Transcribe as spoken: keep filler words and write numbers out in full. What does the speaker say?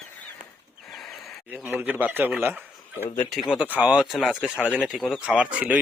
মুরগির বাচ্চাগুলা, ওদের ঠিক মতো খাওয়া হচ্ছে না আজকে, সারাদিনে ঠিক মতো খাবার ছিলই।